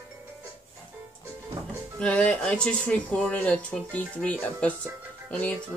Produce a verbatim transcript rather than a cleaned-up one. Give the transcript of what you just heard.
I, I just recorded a twenty-three episode, twenty-three.